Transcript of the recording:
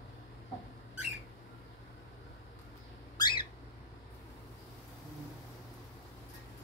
(no speech)